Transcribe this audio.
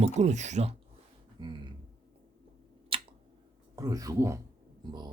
한번 끊어주자. 끊어주고 뭐.